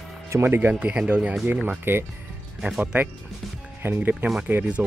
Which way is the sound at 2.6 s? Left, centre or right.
Centre.